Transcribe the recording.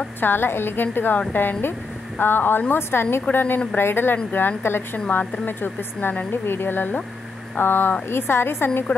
చాలా ఎలిగెంట్గా ఉంటాయండి. ఆల్మోస్ట్ అన్నీ కూడా నేను bridal and grand collection మాత్రమే చూపిస్తున్నానండి వీడియోలలో. ఈ శారీస్ అన్నీ కూడా.